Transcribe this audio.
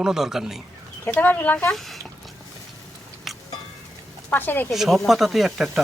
কোনো দরকার নেই। খেতে পারবি লঙ্কা? পাশে রেখে দিবি। সব পাতাতেই একটা একটা।